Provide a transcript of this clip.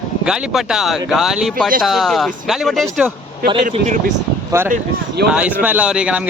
ಗಾಳಿಪಟ, ಗಾಳಿಪಟ, ಗಾಳಿಪಟ ಎಷ್ಟು? 50 rupees. Ismail ಅವರೀಗ ನಮ್ಗೆ.